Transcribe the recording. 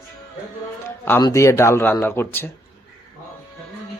আম দিয়ে ডাল রান্না করছে।